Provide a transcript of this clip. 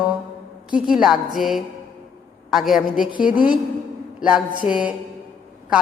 কি কি লাগছে আগে আমি দেখিয়ে দিই। লাগছে।